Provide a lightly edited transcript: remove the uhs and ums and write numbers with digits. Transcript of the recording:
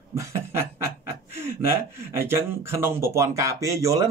ណា។ អញ្ចឹងក្នុងប្រព័ន្ធការពារយល់។